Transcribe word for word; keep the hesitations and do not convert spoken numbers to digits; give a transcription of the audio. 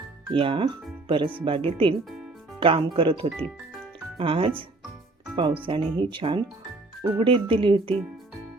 या परसबागेतील काम करत होती. आज पावसानेही छान उघडीप दिली होती.